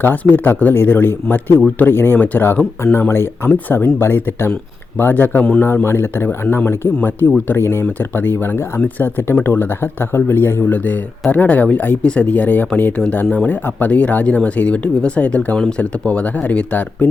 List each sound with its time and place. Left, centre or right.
0.0 s a man's voice: left
5.4 s a man's voice: centre
5.6 s a man's voice: left